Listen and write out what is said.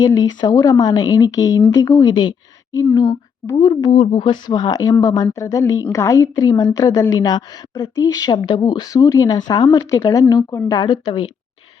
ಸೌರಮಾನ ಎಣಿಕೆ ಇಂದಿಗೂ ಇದೆ. ಇನ್ನು ಭೂರ್ಭೂರ್ಭುವಸ್ವಃ ಎಂಬ ಮಂತ್ರದಲ್ಲಿ ಗಾಯತ್ರಿ ಮಂತ್ರದಲ್ಲಿನ ಪ್ರತಿ ಶಬ್ದವು ಸೂರ್ಯನ ಸಾಮರ್ಥ್ಯಗಳನ್ನು ಕೊಂಡಾಡುತ್ತವೆ.